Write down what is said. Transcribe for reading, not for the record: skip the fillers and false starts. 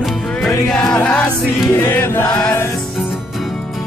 Pray to God I see headlights.